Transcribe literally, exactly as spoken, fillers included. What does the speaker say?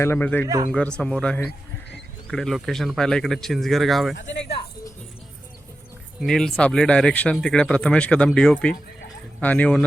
पाहायला मिळते. एक डोंगर समोर आहे. इकडे लोकेशन पाहायला, इकडे चिंचघर गाव आहे. नील साबले डायरेक्शन, तिकडे Prathamesh Kadam D O P आणि ओनर.